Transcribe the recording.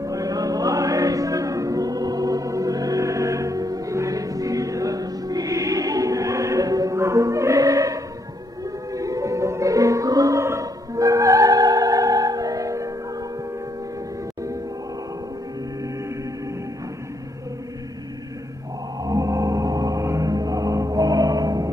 Einer weißen Rose in einem silbernen Spiegel.